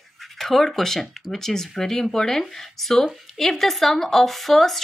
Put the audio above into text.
Third question, which is very important. So if the sum of first